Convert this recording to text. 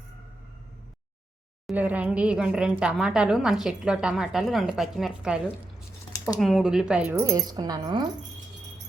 రండి, ఇగోండి 2 టమాటాలు, మన చెట్లో టమాటాలు, 2 పచ్చిమిరపకాయలు, ఒక 3 ఉల్లిపాయలు వేసుకున్నాను.